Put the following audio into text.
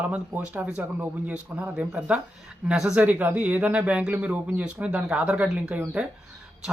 చాలామంది post office account open చేసుకున్నారు. అదేం పెద్ద నెససరీ కాదు. ఏదైనా బ్యాంకులో మీరు ఓపెన్ చేసుకుని దానికి ఆధార్ కార్డు లింక్ అయి ఉంటే.